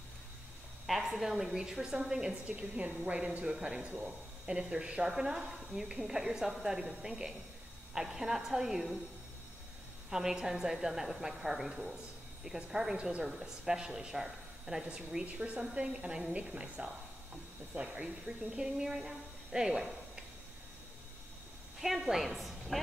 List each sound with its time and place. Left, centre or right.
0.8 s speech: centre
2.4 s speech: right
10.0 s speech: centre
12.9 s speech: right
13.2 s speech: centre
18.6 s a woman's voice: centre
21.8 s a woman's voice: centre